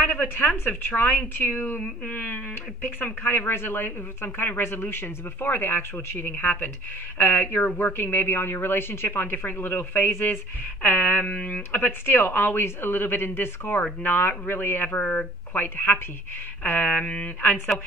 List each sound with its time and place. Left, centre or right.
0.2 s speech: left
15.0 s speech: centre
15.5 s speech: left